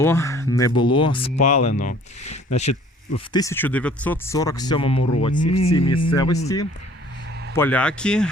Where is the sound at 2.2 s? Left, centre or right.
Left.